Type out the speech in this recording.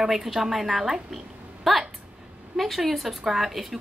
Away because y'all might not like me. But make sure you subscribe if you